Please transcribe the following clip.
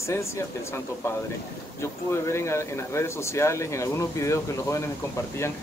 Presencia del Santo Padre. Yo pude ver en las redes sociales, en algunos videos que los jóvenes me compartían,